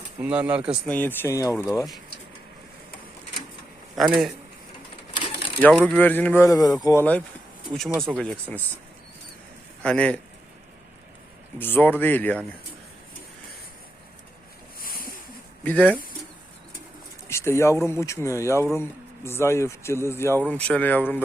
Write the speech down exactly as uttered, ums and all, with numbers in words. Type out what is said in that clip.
Bunların arkasından yetişen yavru da var. Yani yavru güvercini böyle böyle kovalayıp uçuma sokacaksınız. Hani zor değil yani. Bir de işte yavrum uçmuyor, yavrum zayıf, cılız, yavrum şöyle, yavrum.